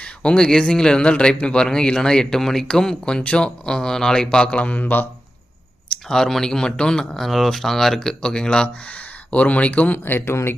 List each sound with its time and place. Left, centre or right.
0.0 s speech: left
4.4 s speech: left
6.1 s speech: centre
7.2 s speech: centre; by 8.7 s left
9.3 s speech: left
10.0 s speech: left